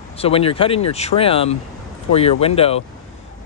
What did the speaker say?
So when you're cutting your trim for your window,